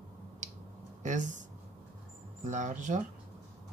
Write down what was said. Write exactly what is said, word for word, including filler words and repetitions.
Is larger.